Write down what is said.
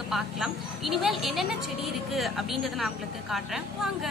பார்க்கலாம். இனிமேல் என்னென்ன செடி இருக்கு அப்படின்றத நான் உங்களுக்கு காட்டுறேன், வாங்க.